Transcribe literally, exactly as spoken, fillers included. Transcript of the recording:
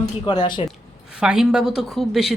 কি করে আসেন। ফাহিম বাবু তো খুব বেশি।